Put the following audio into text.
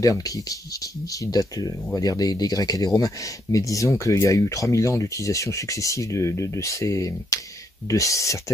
Qui date, on va dire, des Grecs et des Romains, mais disons qu'il y a eu 3000 ans d'utilisation successive de certaines.